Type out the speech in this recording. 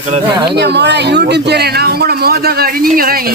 நீங்க மோட YouTube channel, நான் உங்களோட முகத்தை காட்டி நீங்க.